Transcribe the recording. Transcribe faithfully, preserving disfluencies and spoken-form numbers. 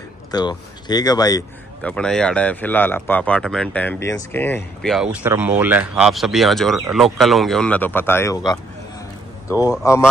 तो ठीक है भाई, तो अपना ये आड़ा है फिलहाल आप अपार्टमेंट एम्बियंस के हैं, उस तरफ मॉल है। आप सभी यहाँ जो लोकल होंगे उन्हें तो पता ही होगा। तो हम।